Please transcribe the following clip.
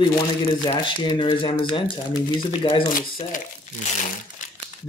Want to get a Zacian or a Zamazenta. I mean, these are the guys on the set.